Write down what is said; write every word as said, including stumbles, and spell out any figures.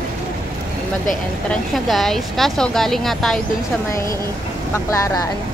Yung banda entrance siya, guys. Kaso galing nga tayo dun sa may Baclaran.